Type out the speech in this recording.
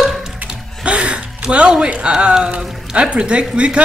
Well, I predict we